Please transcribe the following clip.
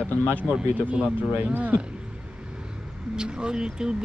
Happened much more beautiful after rain. Oh, little.